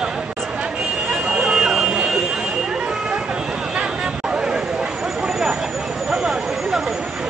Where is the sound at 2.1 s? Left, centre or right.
Centre.